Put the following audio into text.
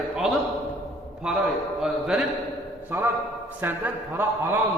Alıp parayı verip sana senden para alan.